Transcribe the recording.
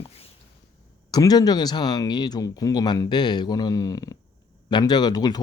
금전적인 상황이 좀 궁금한데 이거는 남자가 누굴